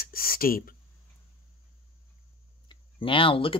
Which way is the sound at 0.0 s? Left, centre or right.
Left.